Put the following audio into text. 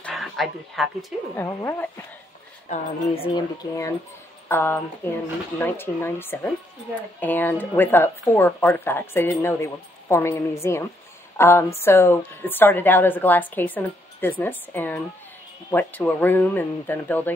I'd be happy to. All right. The museum began in 1997, and with four artifacts. They didn't know they were forming a museum. So it started out as a glass case in a business and went to a room and then a building.